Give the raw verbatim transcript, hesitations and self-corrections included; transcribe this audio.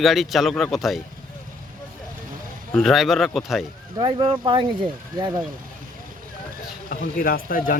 গাড়ির চালকরা কোথায়? ড্রাইভাররা কোথায়? ড্রাইভার পাড়া গেছে, ড্রাইভার। এখন কি রাস্তায় যান?